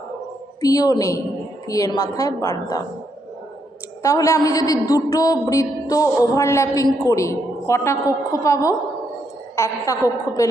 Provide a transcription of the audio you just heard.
পিও নেই, পি এর মাথায় বার দাও। তাহলে আমি যদি দুটো বৃত্ত ওভারল্যাপিং করি, কটা কক্ষ পাবো? একটা কক্ষ পেলাম।